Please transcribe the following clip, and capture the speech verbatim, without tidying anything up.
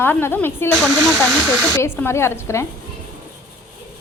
ஆறுனதும் மிக்சியில் கொஞ்சமாக தண்ணி சேர்த்து பேஸ்ட் மாதிரி அரைச்சிக்கிறேன்.